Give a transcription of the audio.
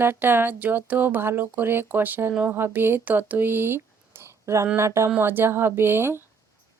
মশলাটা যত ভালো করে কষানো হবে ততই রান্নাটা মজা হবে।